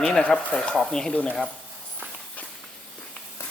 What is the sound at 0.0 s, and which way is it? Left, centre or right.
Speech, centre.